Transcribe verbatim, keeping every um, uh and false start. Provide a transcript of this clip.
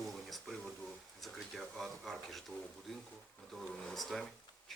З приводу закриття ар- арки житлового будинку металевими листами.